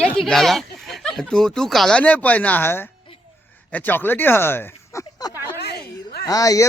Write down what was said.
दादा, तू तू काला नहीं पहना है, ये चॉकलेटी है. हाँ, ये.